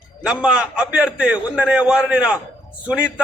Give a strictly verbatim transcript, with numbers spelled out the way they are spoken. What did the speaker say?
ನಮ್ಮ ಅಭ್ಯರ್ಥಿ ಒಂದನೇ ವಾರ್ಡಿನ ಸುನೀತಾ.